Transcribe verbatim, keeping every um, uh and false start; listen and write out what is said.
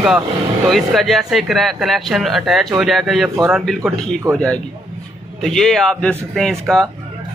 तो इसका जैसे कनेक्शन अटैच हो जाएगा, ये फ़ौरन बिल्कुल ठीक हो जाएगी। तो ये आप देख सकते हैं इसका।